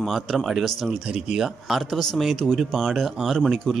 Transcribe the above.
മാത്രം അടിവസ്ത്രങ്ങൾ ധരിക്കുക. ആർത്തവ സമയത്ത് ഒരു പാഡ് 6 മണിക്കൂറിൽ